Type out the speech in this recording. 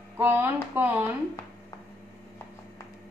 कौन कौन।